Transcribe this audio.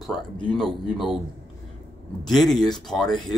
You know, Diddy is part of his.